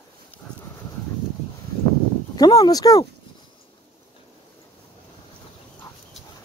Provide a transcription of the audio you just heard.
Come on, let's go.